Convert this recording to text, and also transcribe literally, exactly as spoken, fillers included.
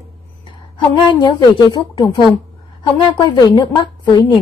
Hồng Nga nhớ về giây phút trùng phùng. Hồng Nga quay về nước mắt với niềm.